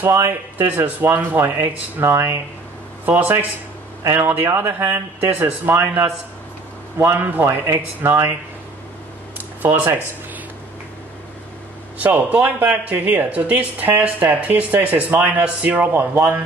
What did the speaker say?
Why this is 1.8946, and on the other hand, this is minus 1.8946. So going back to here, so this test statistics is minus 0.1.